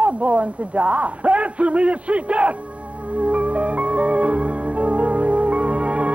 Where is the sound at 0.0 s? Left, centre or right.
Right.